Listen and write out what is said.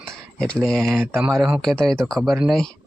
એટલે તમારે શું કહેતા હોય તો ખબર નહીં.